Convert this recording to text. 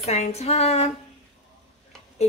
Same time, it